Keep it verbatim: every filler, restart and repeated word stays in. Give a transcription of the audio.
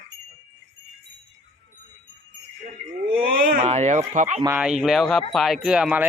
มาแล้วครับมาอีกแล้วครับพายเกลือมาแล้ว